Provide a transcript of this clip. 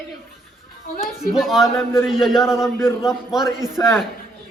Bu alemleri yaradan bir Rab var ise.